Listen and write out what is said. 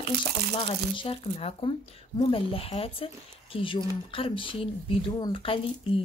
ان شاء الله غادي نشارك معكم مملحات كيجيو مقرمشين بدون قلي.